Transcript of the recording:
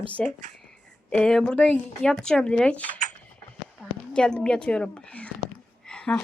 Size. Burada yatacağım direkt. Geldim, yatıyorum. Heh.